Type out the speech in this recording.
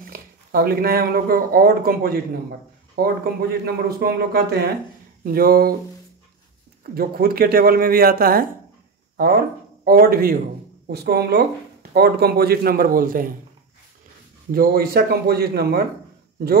अब लिखना है हम लोग को odd composite number. Odd composite number उसको हम लोग कहते हैं जो खुद के टेबल में भी आता है और ऑड भी हो, उसको हम लोग odd composite number बोलते हैं। जो ऐसा कंपोजिट नंबर जो